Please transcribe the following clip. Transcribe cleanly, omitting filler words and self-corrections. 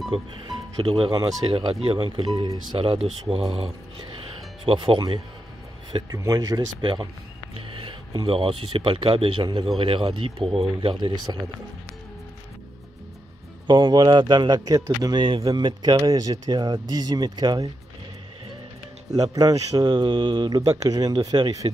Donc je devrais ramasser les radis avant que les salades soient formées. Fait, du moins je l'espère. On verra, si c'est pas le cas, ben, j'enlèverai les radis pour garder les salades. Bon voilà, dans la quête de mes 20 mètres carrés, j'étais à 18 mètres carrés. La planche, le bac que je viens de faire, il fait